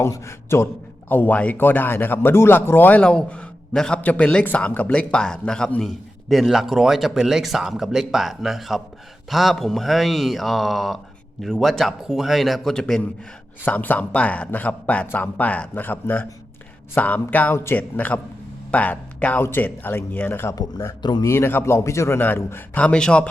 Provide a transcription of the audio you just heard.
จดเอาไว้ก็ได้นะครับ มาดูหลักร้อยเรานะครับ จะเป็นเลข 3 กับเลข 8 นะครับนี่เด่นหลักร้อยจะเป็นเลข 3 กับเลข 8 นะครับ ถ้าผมให้ หรือว่าจับคู่ให้นะก็จะเป็น 338 นะครับ 838 นะครับนะ 397 นะครับ 897 อะไรเงี้ยนะครับผมนะ ตรงนี้นะครับลองพิจารณาดู ถ้าไม่ชอบ